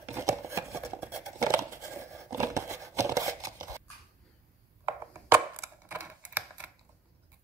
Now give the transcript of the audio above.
(no speech)